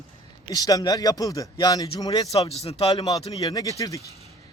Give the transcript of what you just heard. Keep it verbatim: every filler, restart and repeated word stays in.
işlemler yapıldı. Yani Cumhuriyet Savcısının talimatını yerine getirdik.